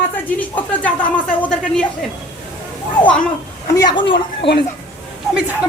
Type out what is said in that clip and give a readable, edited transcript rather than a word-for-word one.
আছে, জিনিসপত্রের যা দাম আছে ওদেরকে নিয়ে আসেন। আমি এখনই ওনাদের ওখানে যাবো। আমি ছাড়বো।